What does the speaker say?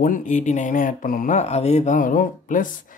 189 add பண்ணோம்னா அதே தான் வரும். ப்ளஸ்.